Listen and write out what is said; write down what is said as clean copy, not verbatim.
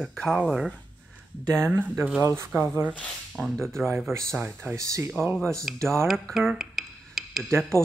The color than the valve cover on the driver's side. I see always darker the